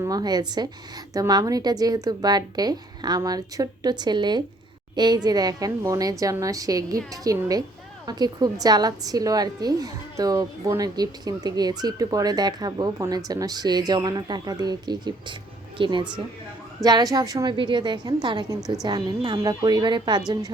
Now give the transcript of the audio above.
হয়েছে। তো মামুনিটা যেহেতু বার্থডে, আমার ছোট্ট ছেলে এই যে দেখেন বোনের জন্য সে গিফট কিনবে, আমাকে খুব জ্বালাচ্ছিল আর কি। তো বোনের গিফট কিনতে গিয়েছি, একটু পরে দেখাবো বোনের জন্য সে জমানো টাকা দিয়ে কি গিফট কিনেছে। যারা সবসময় ভিডিও দেখেন তারা কিন্তু জানেন আমরা পরিবারে পাঁচজন।